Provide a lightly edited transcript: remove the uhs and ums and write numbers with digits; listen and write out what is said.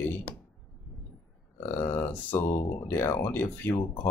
So there are only a few